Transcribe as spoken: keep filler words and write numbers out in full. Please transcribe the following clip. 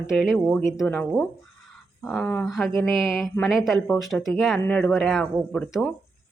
ಅಂತೇಳಿ ಹೋಗಿದ್ದು ನಾವು. ಹಾಗೆಯೇ ಮನೆ ತಲುಪೋಷ್ಟೊತ್ತಿಗೆ ಹನ್ನೆರಡುವರೆ ಆಗೋಗ್ಬಿಡ್ತು.